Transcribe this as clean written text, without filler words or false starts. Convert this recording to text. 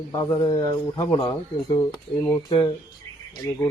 বাজারে উঠাবো না, কিন্তু এই মুহূর্তে আমি গরু।